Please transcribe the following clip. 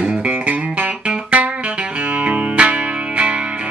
(no speech)